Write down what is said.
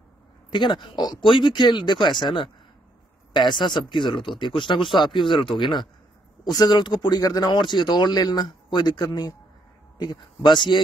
ठीक है ना। और कोई भी खेल देखो ऐसा है ना, पैसा सबकी जरूरत होती है, कुछ ना कुछ तो आपकी भी जरूरत होगी ना, उसे जरूरत को पूरी कर देना, और चाहिए तो और ले लेना, कोई दिक्कत नहीं है, ठीक है। बस ये।